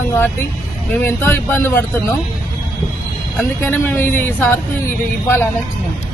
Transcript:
కాబట్టి మేము ఎంతో ఇబ్బంది పడుతున్నాం. అందుకనే మేము ఇది ఈ సార్కు ఇది ఇవ్వాలని వచ్చినాం.